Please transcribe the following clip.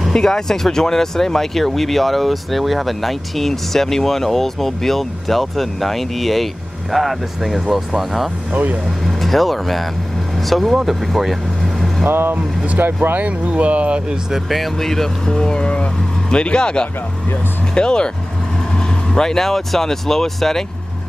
Hey guys, thanks for joining us today. Mike here at Webie Autos. Today we have a 1971 Oldsmobile Delta 98. God, this thing is low slung, huh? Oh yeah. Killer, man. So who owned it before you? This guy Brian, who is the band leader for Lady Gaga. Yes. Killer. Right now it's on its lowest setting.